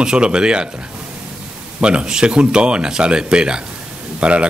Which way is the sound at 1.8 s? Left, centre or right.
Centre.